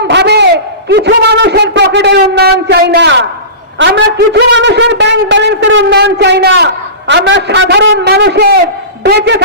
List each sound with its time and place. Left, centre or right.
0.1 s a man's voice: right